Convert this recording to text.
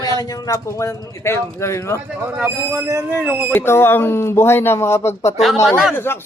Yan yung napunga ng itim, sabihin mo. Oh, nabunga na yan eh. Ito ang buhay na makapagpatunay.